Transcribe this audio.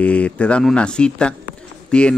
Te dan una cita, tienes.